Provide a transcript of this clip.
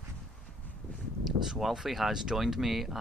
So Alfie has joined me.